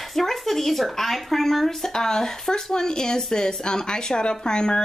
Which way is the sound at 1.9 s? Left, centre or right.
Centre.